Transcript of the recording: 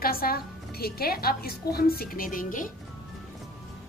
हल्का सा ठीक है। अब इसको हम सिकने देंगे।